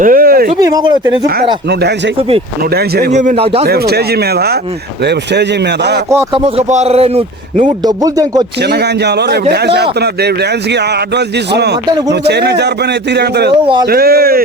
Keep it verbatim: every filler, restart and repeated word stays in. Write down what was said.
చూపి మా కూడా నేను చూపుతారా? నువ్వు డాన్స్ చెయ్. చూపి. నువ్వు డాన్స్ ఏం చూపి? నాకు డాన్స్ రేపు స్టేజీ మీద, రేపు స్టేజీ మీద కొత్త మూసుకుపోరే. నువ్వు నువ్వు డబ్బులు తెంకొచ్చి చిన్నగంజాంలో రేపు డాన్స్ చేస్తున్నారు. రేపు డాన్స్ కి అడ్వాన్స్ తీసుకున్నావు. మడ్డలు నువ్వు చేరిన చారు పైన ఎత్తుకు నువ్వు వాళ్ళు- ఏయ్!